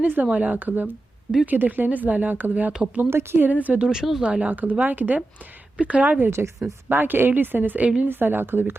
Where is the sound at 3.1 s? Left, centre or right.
Right.